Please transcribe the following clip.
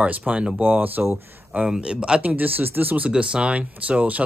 As punting the ball. So I think this was a good sign. So shout